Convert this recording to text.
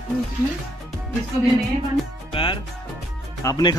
इसको देने हैं। पैर आपने।